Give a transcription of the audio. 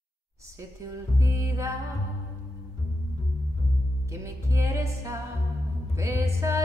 Se te olvida que me quieres a pesar.